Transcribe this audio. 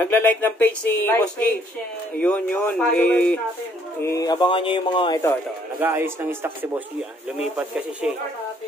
Nagla-like ng page si Boss G. Yun, yun. Abangan nyo yung mga, ito. Nag-aayos ng stock si Boss G. Ah. Lumipat kasi siya eh.